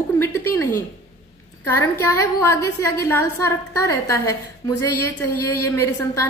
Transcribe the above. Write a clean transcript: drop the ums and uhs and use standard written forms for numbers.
मिटती नहीं। कारण क्या है? वो आगे से आगे लालसा रखता रहता है, मुझे ये चाहिए, ये मेरी संतान।